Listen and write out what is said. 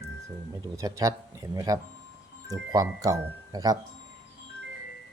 ซูมให้ดูชัดๆ เห็นไหมครับ ดูความเก่านะครับ